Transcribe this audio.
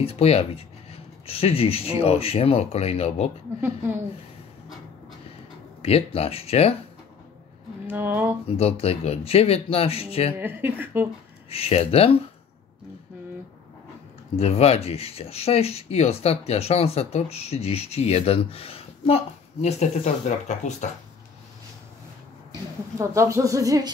Nic pojawić. 38, o, kolejny obok. 15. No. Do tego 19. Jejku. 7. 26 i ostatnia szansa to 31. No, niestety ta zdrapka pusta. No dobrze, że nie.